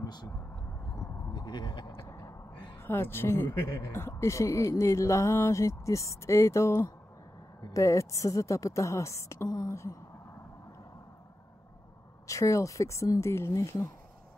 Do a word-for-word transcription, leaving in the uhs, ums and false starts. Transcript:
Ha chi ishi ni la shi distedo be etsida tabahas trail fixing deal nihlo.